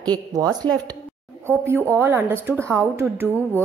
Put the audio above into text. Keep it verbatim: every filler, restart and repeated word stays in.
Cake was left. Hope you all understood how to do.